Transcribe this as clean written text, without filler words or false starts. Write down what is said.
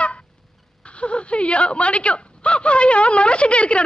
ஐயா மாணிக்கம், ஐயா மனுஷங்க இருக்கிற.